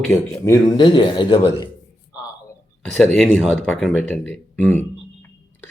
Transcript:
Okay okay, మీరు ఉండేది హైదరాబాదే. సరే, ఎనీహౌ అది పక్కన పెట్టండి.